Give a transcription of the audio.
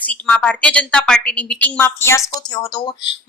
સીટમાં ભારતીય જનતા પાર્ટીની મિટિંગમાં ફિયાસ્કો થયો હતો.